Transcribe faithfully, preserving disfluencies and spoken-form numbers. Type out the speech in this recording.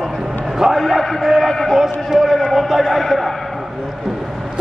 改悪迷惑防止条例の問題があるから。